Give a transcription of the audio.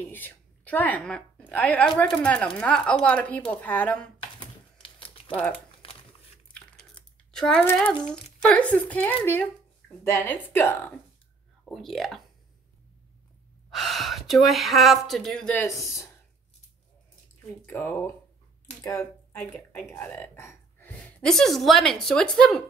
Try them. I recommend them. Not a lot of people have had them, but try Razzles versus candy. Then it's gone. Oh yeah. Do I have to do this? Here we go. I got it. This is lemon, so it's the